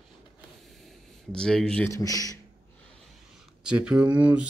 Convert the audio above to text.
Z170. CPU-muz.